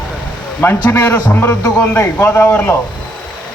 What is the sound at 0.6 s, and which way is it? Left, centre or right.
A man's voice, left.